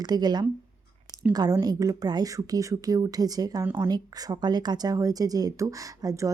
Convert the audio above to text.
গেলাম, কারণ এগুলো প্রায় শুকিয়ে শুকিয়ে উঠেছে, কারণ অনেক সকালে কাচা হয়েছে যেহেতু, আর জল।